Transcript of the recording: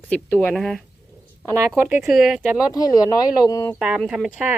60 ตัวนะคะ อนาคตก็คือจะลดให้เหลือน้อยลงตามธรรมชาติ